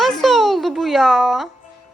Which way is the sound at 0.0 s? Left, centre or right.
Centre.